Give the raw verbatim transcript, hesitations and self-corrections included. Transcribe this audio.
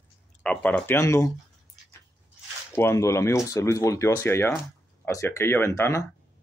Aparateando. Cuando el amigo José Luis volteó hacia allá, hacia aquella ventana.